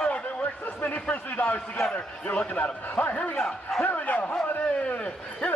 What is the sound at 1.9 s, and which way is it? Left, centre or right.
A man's voice, left.